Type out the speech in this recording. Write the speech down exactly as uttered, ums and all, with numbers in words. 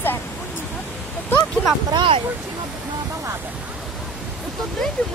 Sério, eu tô aqui na praia. Na balada. Eu tô desde